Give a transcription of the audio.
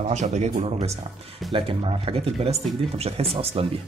10 دقائق ولا ربع ساعة، لكن مع الحاجات البلاستيك دي انت مش هتحس أصلا بيها.